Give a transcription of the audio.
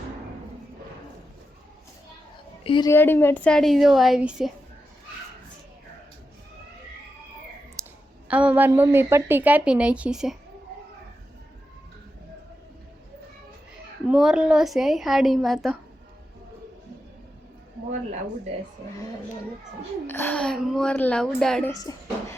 એ readymade sari જોવા આવી છે. આમાં મારી મમ્મી પટ્ટી કાપી નાખી છે. મોરલો છે એ સાડીમાં તો. મોરલા ઉડે છે, મોરલો નથી. હા, મોરલા ઉડાડે છે.